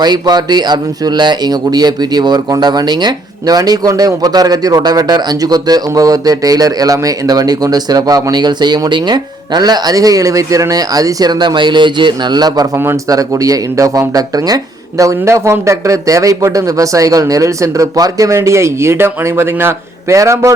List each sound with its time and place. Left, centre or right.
0.0 s speech: right
12.7 s a man's voice: right
13.1 s speech: right
18.3 s a man's voice: right